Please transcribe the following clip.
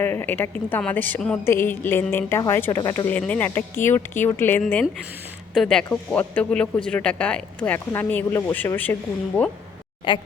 এটা কিন্তু আমাদের মধ্যে এই লেনদেনটা হয়, ছোটোখাটো লেনদেন, একটা কিউট কিউট লেনদেন। তো দেখো কতগুলো খুচরো টাকা। তো এখন আমি এগুলো বসে বসে গুনবো। এক।